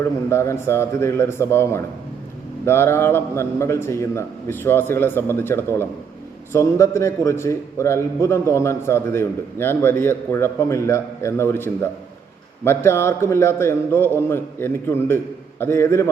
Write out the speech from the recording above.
ഉണ്ടാകാൻ സാധ്യതയുള്ള ഒരു സ്വഭാവമാണ്. ധാരാളം നന്മകൾ ചെയ്യുന്ന വിശ്വാസികളെ സംബന്ധിച്ചിടത്തോളം സ്വന്തത്തിനെക്കുറിച്ച് ഒരു അത്ഭുതം തോന്നാൻ സാധ്യതയുണ്ട്. ഞാൻ വലിയ കുഴപ്പമില്ല എന്ന ഒരു ചിന്ത, മറ്റാർക്കുമില്ലാത്ത എന്തോ ഒന്ന് എനിക്കുണ്ട്, അത് ഏതിലും.